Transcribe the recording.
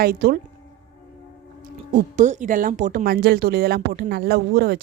தூள், உப்பு இதெல்லாம் போட்டு, மஞ்சள் தூள் இதெல்லாம் போட்டு நல்லா ஊற வச்சு.